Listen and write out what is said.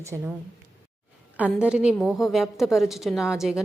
అందరినీ మోహవ్యాప్తపరచుచున్న ఆ.